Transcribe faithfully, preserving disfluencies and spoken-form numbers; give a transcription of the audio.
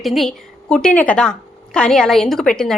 పెట్టింది కుట్టినే కదా, కానీ అలా ఎందుకు పెట్టింది?